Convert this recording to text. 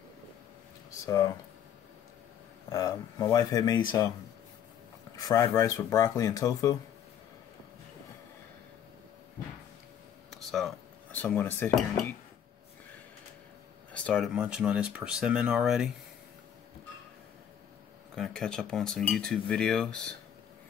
So my wife had made some fried rice with broccoli and tofu. So I'm going to sit here and eat. I started munching on this persimmon already. Gonna catch up on some YouTube videos.